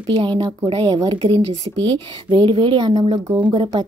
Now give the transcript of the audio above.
అయినా కూడా ever green recipe. వేడివేడి అన్నంలో గోంగూర.